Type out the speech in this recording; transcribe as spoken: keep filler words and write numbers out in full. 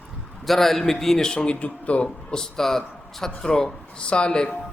যারা ইলমে দ্বীনের সঙ্গে যুক্ত, ওস্তাদ, ছাত্র, সালেক।